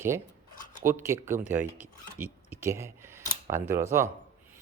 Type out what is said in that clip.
이렇게 꽂게끔 되어 있게 만들어서.